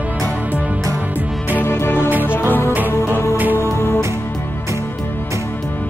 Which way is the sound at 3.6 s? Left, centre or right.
Left.